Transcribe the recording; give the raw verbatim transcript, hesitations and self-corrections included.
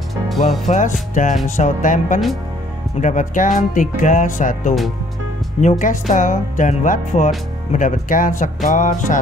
Wolves dan Southampton mendapatkan tiga satu. Newcastle dan Watford mendapatkan skor.